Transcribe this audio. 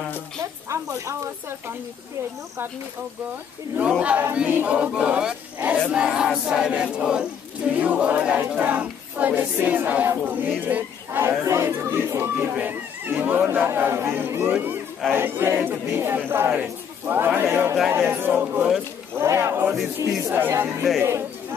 Let's humble ourselves and we pray. Look at me, O God. Look at me, O God, as my heart silent, Lord. To you all I come, for the sins I've committed, I pray to be forgiven. In all that I've been good, I pray to be encouraged. Under your guidance, O God, where all is peace I will be led.